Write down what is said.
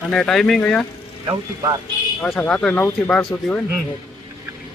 અને ટાઈમિંગ અહીંયા? 9થી 12. અચ્છા, રાત્રે 9થી 12 સુધી હોય ને?